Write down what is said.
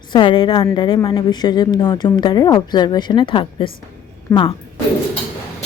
স্যারের আন্ডারে, মানে বিশ্বজিৎ মজুমদারের অবজারভেশনে থাকবে মা।